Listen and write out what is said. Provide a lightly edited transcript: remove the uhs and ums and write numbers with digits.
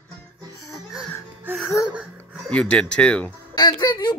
You did too. And then you